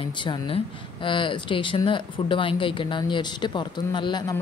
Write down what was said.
വാങ്ങിച്ചു വന്ന് സ്റ്റേഷനിൽ നിന്ന് ഫുഡ് വാങ്ങി കഴിക്കണ്ടെന്ന് വിചാരിച്ചിട്ട് പുറത്തുനിന്ന് നല്ല നമ്മൾ.